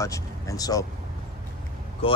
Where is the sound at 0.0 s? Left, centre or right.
Centre.